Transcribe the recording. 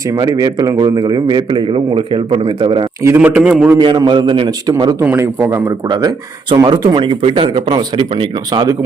மாதிரி வேப்பிலங்கொழுந்துகளையும் வேப்பிலைகளும் உங்களுக்கு ஹெல்ப் பண்ணுமே தவிர இது மட்டுமே முழுமையான மருந்துன்னு நினைச்சிட்டு மருத்துவமனைக்கு போகாமல் இருக்கக்கூடாது. ஸோ மருத்துவமனைக்கு போயிட்டு அதுக்கப்புறம் அதை சரி பண்ணிக்கணும். ஸோ அதுக்கு